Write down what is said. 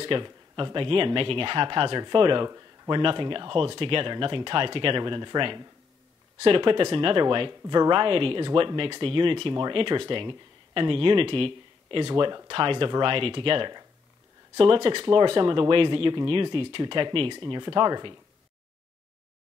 Of again, making a haphazard photo where nothing holds together, nothing ties together within the frame. So to put this another way, variety is what makes the unity more interesting, and the unity is what ties the variety together. So let's explore some of the ways that you can use these two techniques in your photography.